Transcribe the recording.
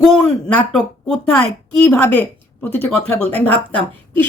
কোন নাটক কোথায় কিভাবে প্রতিটা কথা বলতে আমি ভাবতাম কি।